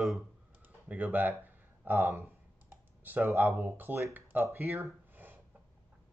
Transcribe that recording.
Let me go back. So I will click up here.